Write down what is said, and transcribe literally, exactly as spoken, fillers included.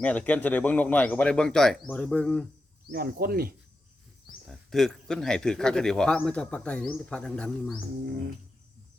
แม่ตะเคียนจะได้เบิ่งนกน้อยก็บ่ได้เบิ่งจ้อย บ่ได้เบิ่ง ย้อนคนนี่ ถือขึ้นให้ถือคักก็ดีพอ พระมาจากปากใต้นี่พระดังๆนี่มา อืม